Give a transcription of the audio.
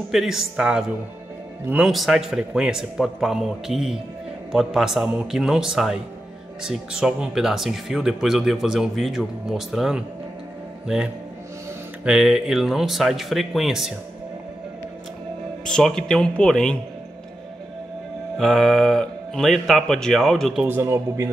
Super estável, não sai de frequência. Pode pôr a mão aqui, pode passar a mão aqui, não sai. Se só com um pedacinho de fio, depois eu devo fazer um vídeo mostrando, né? Ele não sai de frequência. Só que tem um porém. Na etapa de áudio eu estou usando uma bobina.